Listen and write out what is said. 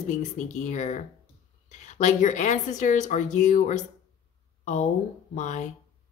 Being sneaky here. Like your ancestors or you or, oh my.